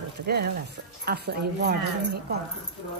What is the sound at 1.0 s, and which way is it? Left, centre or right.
Speech, right.